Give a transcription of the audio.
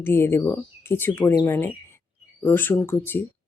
দিয়ে দেব কিছু পরিমাণে রসুন কুচি।